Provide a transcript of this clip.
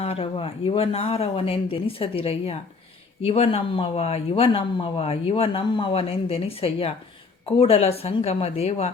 ಇವನಾರವನೆಂದೆನಿಸದಿರಯ್ಯ, ಇವ ನಮ್ಮವ, ಇವ ನಮ್ಮವ, ಇವ ನಮ್ಮವನೆಂದೆನಿಸಯ್ಯ, ಕೂಡಲ ಸಂಗಮ ದೇವ.